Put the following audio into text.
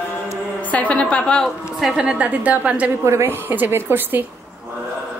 সাইফানের পাপাও সাইফানের দাদির দেওয়া পাঞ্জাবি পরবে, এই যে বের করছি।